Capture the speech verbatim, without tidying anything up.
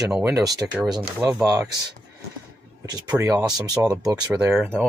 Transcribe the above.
Original window sticker was in the glove box, which is pretty awesome. So all the books were there.